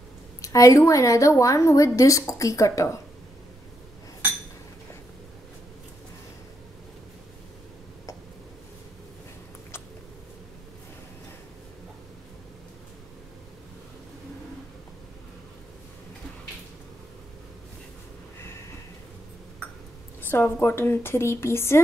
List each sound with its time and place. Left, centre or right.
0.4 s a woman's voice: left
20.2 s a woman's voice: left